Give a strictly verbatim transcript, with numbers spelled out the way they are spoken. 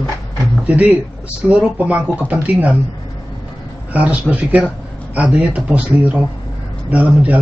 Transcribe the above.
Jadi seluruh pemangku kepentingan harus berpikir adanya tepo sliro dalam menjalankan.